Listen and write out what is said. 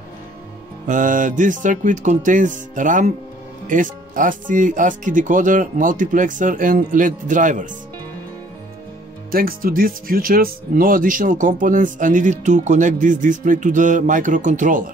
This circuit contains RAM, ASCII decoder, multiplexer and LED drivers. Thanks to these features, no additional components are needed to connect this display to the microcontroller.